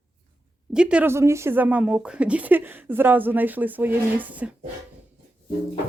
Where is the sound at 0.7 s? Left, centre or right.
Centre.